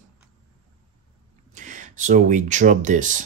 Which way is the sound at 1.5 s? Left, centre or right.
Right.